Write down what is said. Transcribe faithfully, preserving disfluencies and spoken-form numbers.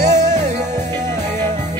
Yeah, yeah, yeah.